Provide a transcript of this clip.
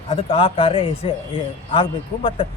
ಅದಕ್ಕೆ ಆ ಕಾರ್ಯ ಆಗಬೇಕು. ಮತ್ತು.